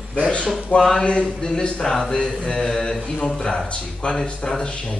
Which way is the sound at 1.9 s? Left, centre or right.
Centre.